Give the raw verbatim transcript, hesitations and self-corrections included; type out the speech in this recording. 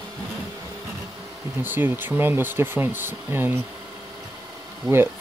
You can see the tremendous difference in width.